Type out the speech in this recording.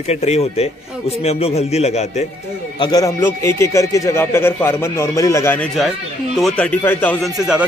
के ट्रे होते हैं, उसमें हम लोग हल्दी लगाते। अगर हम लोग 1 एकड़ के जगह पे अगर फार्मर नॉर्मली लगाने जाए तो वो 35,000 से ज्यादा।